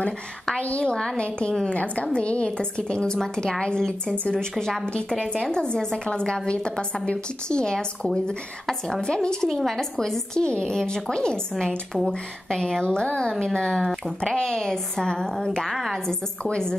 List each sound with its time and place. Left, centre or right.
0.6 s a woman's voice: left
9.5 s a woman's voice: centre
15.7 s a woman's voice: centre
16.4 s a woman's voice: centre